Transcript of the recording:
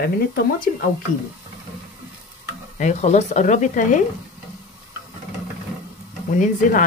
من الطماطم أو كيلو. اهي خلاص قربت اهي، وننزل.